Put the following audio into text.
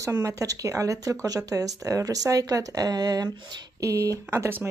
Są meteczki, ale tylko, że to jest recycled i adres mojej.